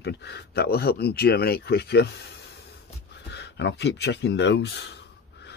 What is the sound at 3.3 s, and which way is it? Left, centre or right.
Speech, left.